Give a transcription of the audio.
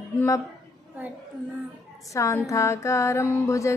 శాంతాకారం.